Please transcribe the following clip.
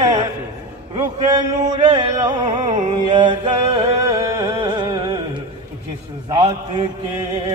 रुख नूरे लम यज़ल, जिस ज़ात के।